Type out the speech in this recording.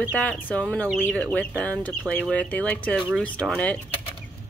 With that, so I'm gonna leave it with them to play with. They like to roost on it.